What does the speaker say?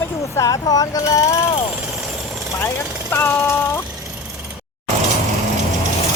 มาอยู่สาทรกันแล้ว ไปกันต่อ